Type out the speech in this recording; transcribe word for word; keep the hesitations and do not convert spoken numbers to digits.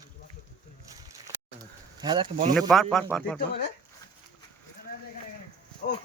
হ্যাঁ, নে, পার পার পার পার পার।